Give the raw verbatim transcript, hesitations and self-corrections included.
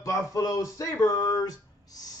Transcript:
Buffalo Sabres,